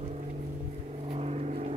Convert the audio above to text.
(no speech)